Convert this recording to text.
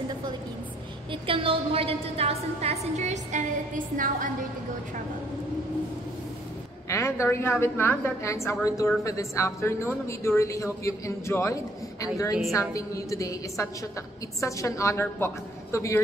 In the Philippines. It can load more than 2,000 passengers and it is now under 2GO Travel. And there you have it, ma'am. That ends our tour for this afternoon. We do really hope you've enjoyed and learned something new today. It's such an honor po to be your